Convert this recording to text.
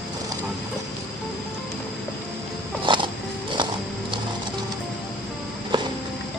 Mantap.